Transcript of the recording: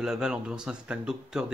Laval en devançant un certain Docteur.